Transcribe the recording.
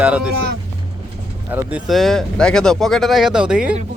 আরো দিছে, আরো দিছে, রেখে দাও, পকেটে রেখে দাও দেখি।